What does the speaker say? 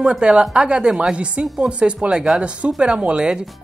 Uma tela HD+ de 5.6 polegadas Super AMOLED.